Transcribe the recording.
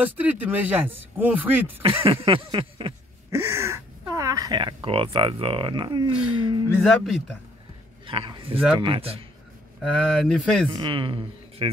Austerity measures, kumfwiti. Ah, yakosa zona. Vizapita. Ah, this is too much. Vizapita. Ni phase. Phase.